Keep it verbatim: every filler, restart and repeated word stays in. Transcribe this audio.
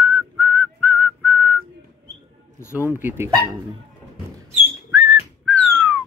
Zoom की खड़ा।